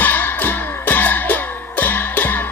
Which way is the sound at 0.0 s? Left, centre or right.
Left.